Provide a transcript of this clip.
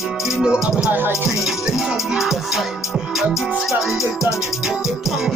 You know I'm high, high train. Let me tell you what's something. A good scrap and you've done it. But your tongue.